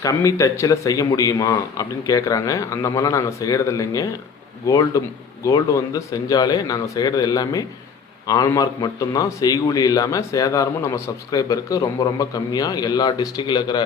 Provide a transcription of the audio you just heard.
கம்மி டச்சில் செய்ய முடியுமா அப்படின்னு கேட்குறாங்க. அந்த மாதிரிலாம் நாங்கள் செய்கிறது இல்லைங்க. கோல்டு வந்து செஞ்சாலே நாங்கள் செய்கிறது எல்லாமே ஆல்மார்க் மட்டும்தான். செய்கூலி இல்லாமல் சேதாரமும் நம்ம சப்ஸ்கிரைபருக்கு ரொம்ப ரொம்ப கம்மியாக எல்லா டிஸ்ட்ரிக்டில் இருக்கிற.